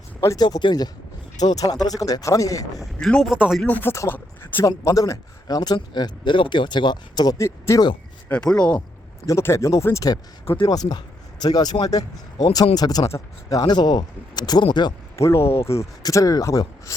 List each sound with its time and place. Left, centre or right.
0.3 s speech: left
1.4 s speech: left
3.0 s speech: centre
3.3 s speech: centre
3.7 s speech: left
4.6 s speech: left
7.3 s speech: left
8.3 s speech: centre
9.2 s speech: left
10.7 s speech: left
15.2 s speech: left
16.0 s speech: left